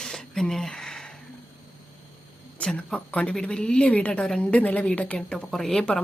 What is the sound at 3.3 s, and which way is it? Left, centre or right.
Speech, left.